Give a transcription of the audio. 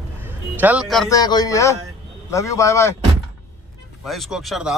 चल करते हैं, कोई नहीं है। Love you, bye bye. भाई इसको अक्षरधाम।